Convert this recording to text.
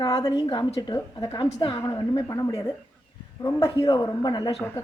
காதலையும் காமிச்சிட்டு அதை காமிச்சு தான் ஆகணும், ஒன்றுமே பண்ண முடியாது. ரொம்ப ஹீரோவை ரொம்ப நல்லா ஷோக்காக.